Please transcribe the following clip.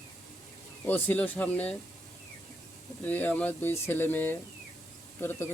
ও ছিল সামনে, আমার দুই ছেলে মেয়ে, ওরা তখন।